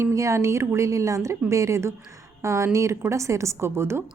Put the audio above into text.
ನಿಮಗೆ ಆ ನೀರು ಉಳಿಲಿಲ್ಲ ಅಂದರೆ ಬೇರೆದು ನೀರು ಕೂಡ ಸೇರಿಸ್ಕೋಬೋದು.